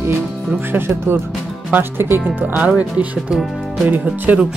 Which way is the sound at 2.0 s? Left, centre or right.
Right.